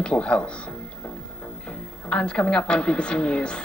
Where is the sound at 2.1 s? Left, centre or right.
Centre.